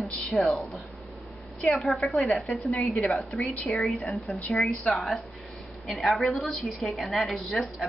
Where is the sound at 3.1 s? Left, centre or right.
Centre.